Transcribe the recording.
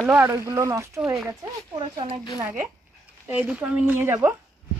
আর ওইগুলো নষ্ট হয়ে গেছে, পড়েছে অনেক দিন আগে। তো এই দুটো আমি নিয়ে যাব।